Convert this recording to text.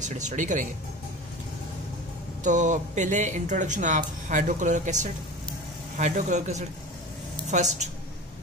Acid study करेंगे। तो पहले introduction of hydrochloric acid. Hydrochloric acid first।